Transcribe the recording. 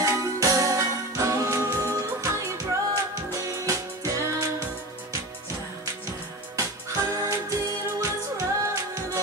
Oh, how you brought me down, down, down. All I did was run.